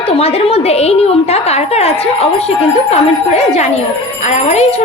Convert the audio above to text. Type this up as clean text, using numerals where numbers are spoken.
তোমাদের মধ্যে এই নিয়মটা কার কার আছে অবশ্যই কিন্তু কমেন্ট করে জানিও। আর আমার এই